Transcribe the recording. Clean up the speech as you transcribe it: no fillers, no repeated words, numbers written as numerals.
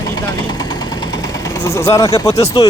Зараз я потестую.